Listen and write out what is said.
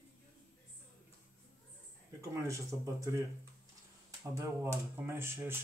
E come esce sta batteria? Vabbè, uguale, come esce esce.